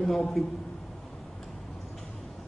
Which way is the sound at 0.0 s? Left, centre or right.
Centre.